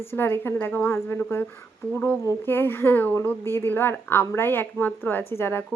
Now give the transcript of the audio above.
আর এখানে দেখো আমার হাজব্যান্ড ওকে পুরো মুখে হলুদ দিয়ে দিল, আর আমরাই একমাত্র আছি যারা খুব।